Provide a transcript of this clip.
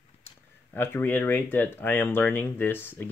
I have to reiterate that I am learning this.